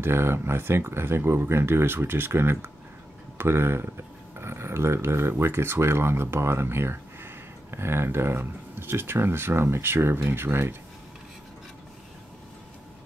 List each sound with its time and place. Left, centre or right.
0.0 s speech: right